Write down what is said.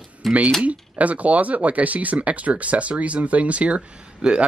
Maybe as a closet. Like, I see some extra accessories and things here.